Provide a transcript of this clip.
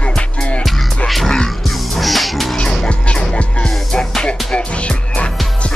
Thug, you got hate in blood. Showing love, I fuck up shit like a